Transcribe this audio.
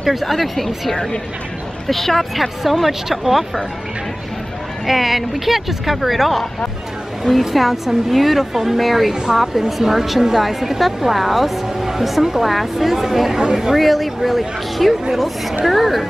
There's other things here. The shops have so much to offer, and we can't just cover it all. We found some beautiful Mary Poppins merchandise. Look at that blouse with some glasses and a really, really cute little skirt.